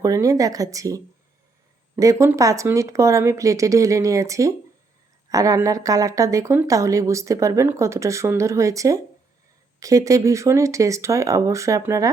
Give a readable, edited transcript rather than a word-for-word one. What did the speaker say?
করে নিয়ে দেখাচ্ছি। দেখুন, 5 মিনিট পর আমি প্লেটে ঢেলে নিয়েছি। আর রান্নার কালারটা দেখুন, তাহলেই বুঝতে পারবেন কতটা সুন্দর হয়েছে। খেতে ভীষণই টেস্ট হয়। অবশ্যই আপনারা।